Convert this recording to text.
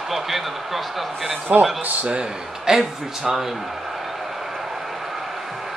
Block in and the cross doesn't get into the middle. Fuck's sake. Every time.